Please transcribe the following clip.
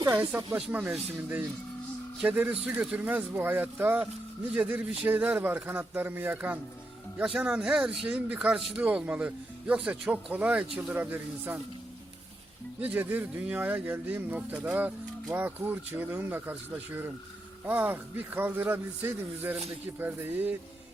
Hesaplaşma mevsimindeyim. Kederi su götürmez bu hayatta, nicedir bir şeyler var kanatlarımı yakan. Yaşanan her şeyin bir karşılığı olmalı. Yoksa çok kolay çıldırabilir insan. Nicedir dünyaya geldiğim noktada vakur çığlığımla karşılaşıyorum. Ah, bir kaldırabilseydim üzerimdeki perdeyi.